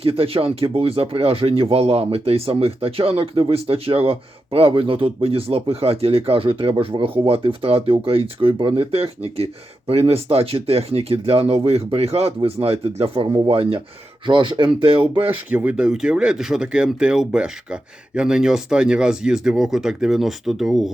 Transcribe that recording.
Тачанки були запряжені валами, та й самих тачанок не вистачало. Правильно тут мені злопихателі кажуть, треба ж врахувати втрати української бронетехніки при нестачі техніки для нових бригад, ви знаєте, для формування, що аж МТЛБшки видають. Уявляєте, що таке МТЛБшка? Я нині останній раз їздив року так 92-го.